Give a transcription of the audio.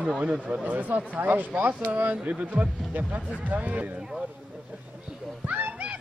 Wir holen uns was Neues. Es ist noch Zeit. Hab Spaß daran. Nee, bitte was? Der Platz ist klein.